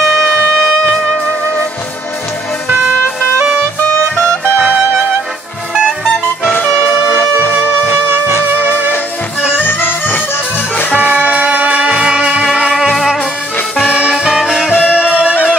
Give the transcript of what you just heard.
(no speech)